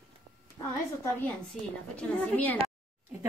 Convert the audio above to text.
No, eso está bien, sí, la fecha de nacimiento. Este.